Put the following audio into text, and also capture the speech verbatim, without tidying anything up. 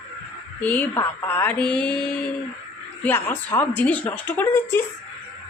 এ বাবা রে, তুই আমার সব জিনিস নষ্ট করে দিচ্ছিস।